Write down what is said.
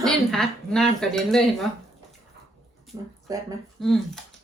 ลิ้นผักน้ำกระเด็นเลยเห็นปะ แซ่บไหม อืม